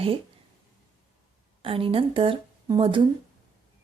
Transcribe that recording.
आहे आणि नंतर मधून.